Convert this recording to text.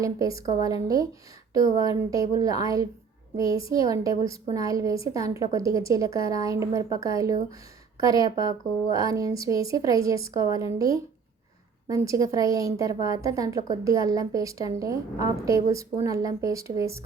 తాలింపు వేసుకోవాలండి. 1 table oil వేసి, 1 table spoon oil వేసి దాంట్లో కొద్దిగా జీలకర్ర, ఎండుమిరపకాయలు, కరివేపాకు, ఆనియన్స్ వేసి ఫ్రై చేసుకోవాలండి. మంచిగా ఫ్రై అయిన తర్వాత దాంట్లో కొద్దిగా అల్లం పేస్ట్ అండి, half table spoon అల్లం పేస్ట్ వేసుకో.